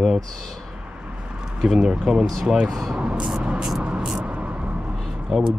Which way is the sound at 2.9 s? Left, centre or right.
Right.